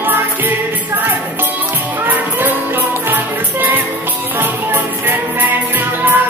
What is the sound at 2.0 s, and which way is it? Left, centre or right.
Music, right.